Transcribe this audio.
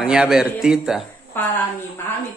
Doña Bertita. Para mi mami.